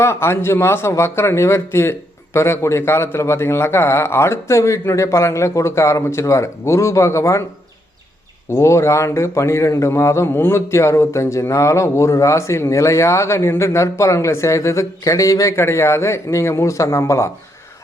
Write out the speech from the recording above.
5 மாதம் வக்கர நிவர்த்தி பெறக்கூடிய காலத்தில் பார்த்தீங்கன்னாக்கா அடுத்த வீட்டினுடைய பலன்களை கொடுக்க ஆரம்பிச்சிடுவார். குரு பகவான் ஓராண்டு 12 மாதம் 365 நாளும் ஒரு ராசியில் நிலையாக நின்று நற்பலன்களை செய்தது கிடையவே கிடையாது. நீங்கள் முழுசாக நம்பலாம்.